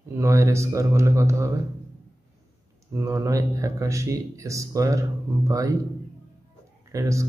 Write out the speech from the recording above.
9-এর square করলে কত হবে? 9 9 81 square by.